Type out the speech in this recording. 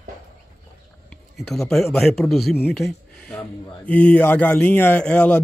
Então dá pra reproduzir muito, hein? Dá, vai. E a galinha, ela